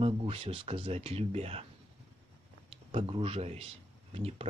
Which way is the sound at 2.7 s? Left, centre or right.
Centre.